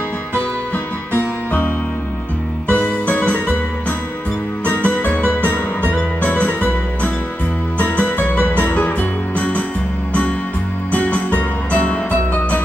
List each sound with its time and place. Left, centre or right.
1.1 s music: left
2.7 s music: left
4.6 s music: left
10.9 s music: left
12.1 s music: left